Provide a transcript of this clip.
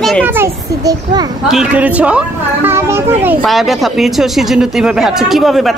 হয়েছে। কি করেছো? পায়ে ব্যথা পেয়েছো, সেজন্য তো এইভাবে হাঁটছো। কিভাবে ব্যথা?